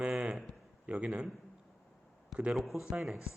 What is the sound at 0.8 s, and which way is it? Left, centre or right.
Speech, right.